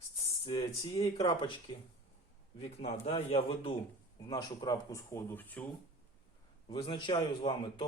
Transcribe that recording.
З цієї крапочки вікна, да, я веду в нашу крапку сходу в цю, визначаю з вами.